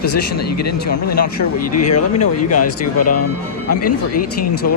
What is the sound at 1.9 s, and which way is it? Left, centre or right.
Speech, left.